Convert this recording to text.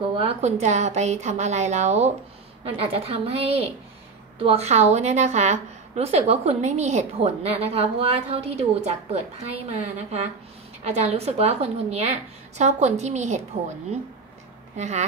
ลัวว่าคุณจะไปทำอะไรแล้ว มันอาจจะทำให้ ตัวเขาเนี่ยนะคะ รู้สึกว่าคุณไม่มีเหตุผลนะคะ เพราะว่าเท่าที่ดูจากเปิดไพ่มานะคะ อาจารย์รู้สึกว่าคนคนนี้ชอบคนที่มีเหตุผล นะคะ